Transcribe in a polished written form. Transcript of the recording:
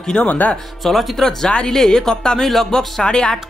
किन भन्दा चलचित्र जारीले एक हप्तामै लगभग 8.5।